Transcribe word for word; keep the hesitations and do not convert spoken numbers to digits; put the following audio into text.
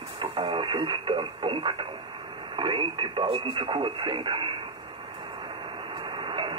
Äh, fünfter Punkt, wenn die Pausen zu kurz sind.